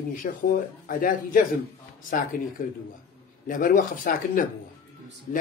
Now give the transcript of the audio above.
خۆ ئەداتی جەزم ساکنی کردووە، لەبەر وەقف ساکن نەبووە.